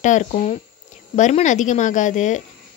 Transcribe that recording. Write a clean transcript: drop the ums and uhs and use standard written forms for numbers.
இருக்கும், பருமன் அதிகமாகாது.